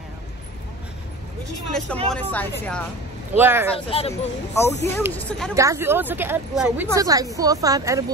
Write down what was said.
We just finished the morning sites, y'all. Word. Oh yeah, we just took edibles. Guys, we all took edibles. Like, we took like 4 or 5 edibles.